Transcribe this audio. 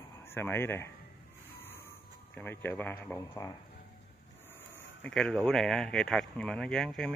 Xe máy đây, xe máy chở ba bông hoa. Cái cây đu đủ này cây thật nhưng mà nó dán cái.